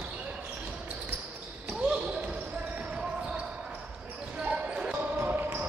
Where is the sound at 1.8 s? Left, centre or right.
Centre.